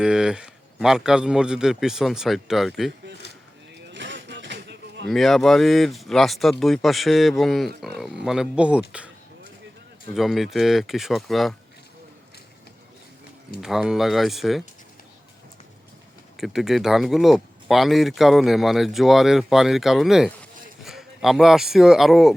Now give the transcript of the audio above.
মার্কাজ মসজিদের পিছন সাইডটা আর কি। মিয়াবাড়ির রাস্তার দুই পাশে এবং মানে বহুত জমিতে কৃষকরা ধান লাগাইছে, কিন্তু এই ধানগুলো পানির কারণে, মানে জোয়ারের পানির কারণে আমরা আসছি আরো।